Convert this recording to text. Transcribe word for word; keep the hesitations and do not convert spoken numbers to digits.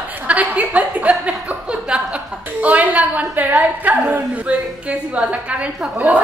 Ahí metida en el computador. O en la guantera del carro. No, no. Pues, que si va a sacar el papel.